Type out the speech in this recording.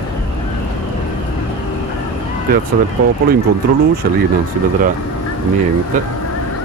Piazza del Popolo in controluce, lì non si vedrà niente.